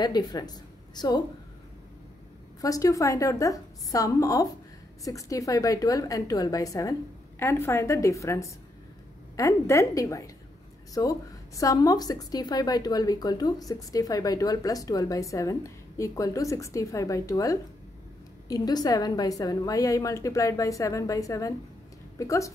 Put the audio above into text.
Difference. So first you find out the sum of 65 by 12 and 12 by 7 and find the difference and then divide. So sum of 65 by 12 equal to 65 by 12 plus 12 by 7 equal to 65 by 12 into 7 by 7. Why I multiplied by 7 by 7? Because